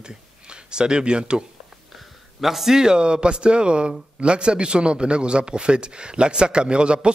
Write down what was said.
C'est-à-dire bientôt. Merci, pasteur. Lakisa biso no mpena koza prophète, lakisa caméra oza.